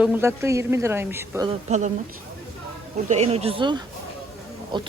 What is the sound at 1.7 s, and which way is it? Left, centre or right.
Speech, right.